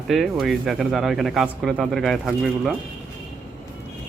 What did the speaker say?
ওই যেখানে যারা ওইখানে কাজ করে তাদের গায়ে থাকবে এগুলো।